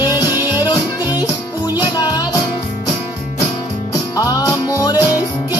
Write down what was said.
Me dieron tres puñaladas, amores que